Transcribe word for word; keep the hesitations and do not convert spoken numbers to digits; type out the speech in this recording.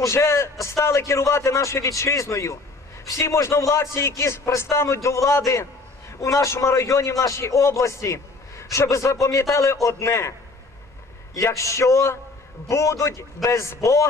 Вже стали керувати нашою вітчизною. Всі можновладці, які пристануть до влади у нашому районі, в нашій області, щоб запам'ятали одне: якщо будуть без Бога.